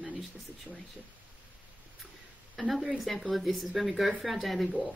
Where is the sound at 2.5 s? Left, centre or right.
Centre.